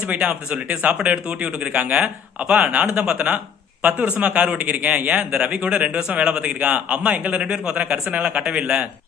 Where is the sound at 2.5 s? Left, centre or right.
Centre.